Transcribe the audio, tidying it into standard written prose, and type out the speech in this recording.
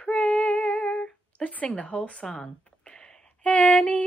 Prayer. Let's sing the whole song. Any